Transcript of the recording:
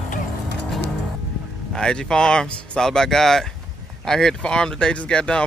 IG Farms, it's all about God. Out here at the farm today, just got done.